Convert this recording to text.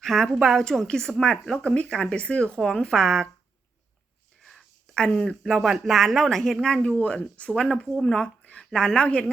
หาผู้บ่าวช่วงคริสต์มาส ลาวก็มีการไปซื้อของฝาก อันเราว่าหลานลาวน่ะเฮ็ดงานอยู่สุวรรณภูมิเนาะ หลานลาวเฮ็ด